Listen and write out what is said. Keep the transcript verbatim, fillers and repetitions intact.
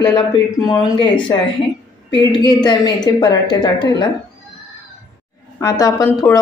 आपल्याला पीठ मळून घ्यायचं आहे. पीठ घेत आहे मी इथे पराठे लाटायला. आता आपण थोडं.